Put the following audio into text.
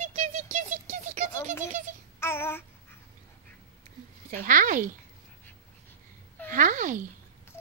Say hi. Hi.